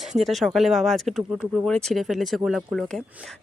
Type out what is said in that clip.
যেটা সকালে বাবা আজকে টুকরো টুকরো করে ছিঁড়ে ফেলেছে গোলাপগুলোকে।